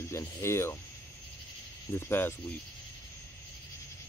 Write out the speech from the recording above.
Than hell this past week.